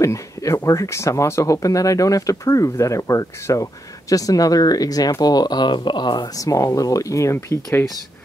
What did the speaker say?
It works. I'm also hoping that I don't have to prove that it works. So just another example of a small little EMP case.